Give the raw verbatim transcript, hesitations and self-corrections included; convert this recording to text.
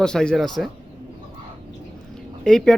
সাইজের আছে। এই পেয়ার।